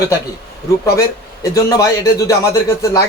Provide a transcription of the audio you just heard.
থাকি রুপটপের। এর জন্য ভাই এটা যদি আমাদের কাছে লাগে।